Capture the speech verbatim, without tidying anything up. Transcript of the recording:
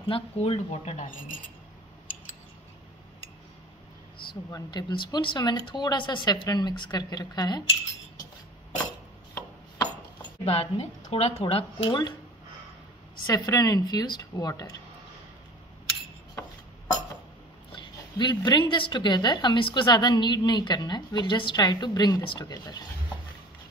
अपना cold water डालेंगे। So one table spoon, इसमें मैंने थोड़ा सा सेफ्रन मिक्स करके रखा है। बाद में थोड़ा थोड़ा cold saffron infused water. We'll bring this together. हम इसको ज़्यादा नीड नहीं करना है, we'll just try to bring this together.